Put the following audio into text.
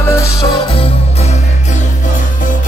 Alles schon.